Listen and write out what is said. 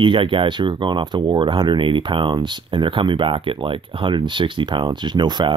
You got guys who are going off to war at 180 pounds and they're coming back at like 160 pounds. There's no fat.